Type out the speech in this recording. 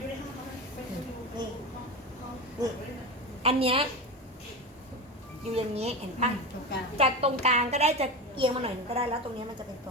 นี่ นี่ อันเนี้ยอยู่อย่างนี้เห็นปะ ตรงกลาง จากตรงกลางก็ได้จะเอียงมาหน่อยนึงก็ได้แล้วตรงเนี้ยมันจะเป็นตัว